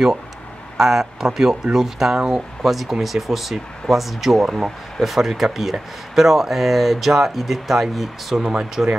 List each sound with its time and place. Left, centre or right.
0.7 s speech: centre
8.4 s speech: centre